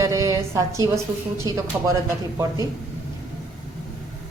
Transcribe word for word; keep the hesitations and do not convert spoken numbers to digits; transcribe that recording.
અત્યારે સાચી વસ્તુ શું છે એ તો ખબર જ નથી પડતી.